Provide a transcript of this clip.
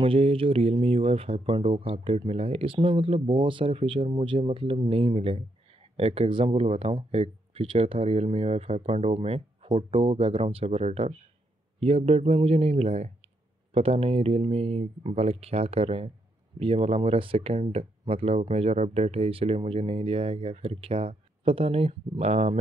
मुझे ये जो Realme UI 5.0 का अपडेट मिला है, इसमें मतलब बहुत सारे फीचर मुझे मतलब नहीं मिले। एक एग्जांपल बताऊं, एक फीचर था Realme UI 5.0 में photo background separator, ये अपडेट में मुझे नहीं मिला है। पता नहीं Realme वाले क्या कर रहे हैं। ये वाला मेरा सेकंड मतलब मेजर अपडेट है, इसलिए मुझे नहीं दिया है या फिर क्या पता नहीं।